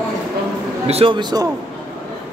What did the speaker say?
Biso, biso.